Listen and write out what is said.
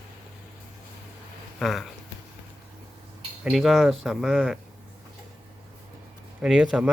อันนี้ก็สามารถ